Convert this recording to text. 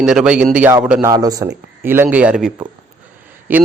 நிறுவ இந்தியாவுடன் ஆலோசனை, இலங்கை அறிவிப்பு.